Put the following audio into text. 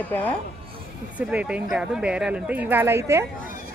చెప్పావా? Fixed rate ఏం కాదు, బేరాలు ఉంటాయి. ఇవాళ అయితే.